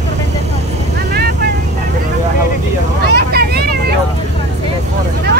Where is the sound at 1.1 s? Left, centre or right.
Right.